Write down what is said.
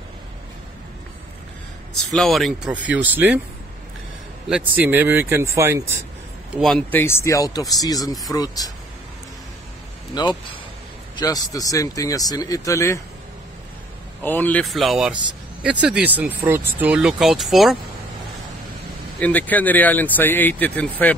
It's flowering profusely. Let's see, maybe we can find one tasty out of season fruit. Nope, just the same thing as in Italy. Only flowers. It's a decent fruit to look out for. In the Canary Islands, I ate it in Feb.